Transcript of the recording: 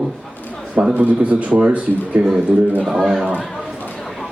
많은 분들께서 좋아할 수 있게 노래가 나와야.